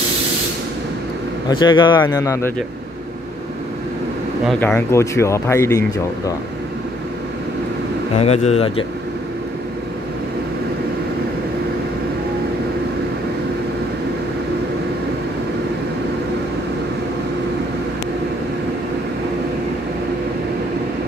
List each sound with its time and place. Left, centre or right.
1.5 s speech: centre
4.5 s speech: centre
8.2 s speech: left